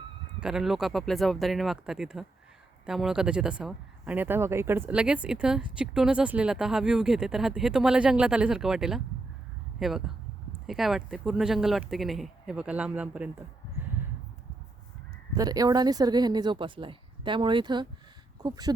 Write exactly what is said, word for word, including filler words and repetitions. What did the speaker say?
कारण लोक आपापल्या जबाबदारीने वागतात इथं, त्यामुळं कदाचित असावं. आणि आता बघा, इकडं लगेच इथं चिकटूनच असलेला आता हा व्ह्यू घेते, तर हा हे तुम्हाला जंगलात आल्यासारखं वाटेल हा. हे बघा, हे काय वाटते, पूर्ण जंगल वाटते की नाही हे? हे बघा लांब लांबपर्यंत. तर एवढा निसर्ग ह्यांनी जोपासला आहे, त्यामुळे इथं खूप शुद्ध.